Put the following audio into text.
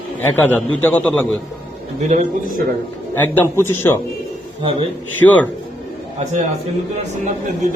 1000। দুইটা কত লাগবে? দুইটা ভাই 2500 টাকা। একদম 2500? হ্যাঁ ভাই। শিওর? আচ্ছা, আজকে নতুন আসছেন আপনি দুইটা।